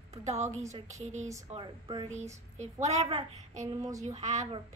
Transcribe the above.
Doggies or kitties or birdies, if whatever animals you have or